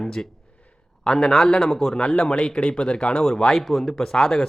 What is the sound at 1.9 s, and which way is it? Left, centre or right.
Speech, centre.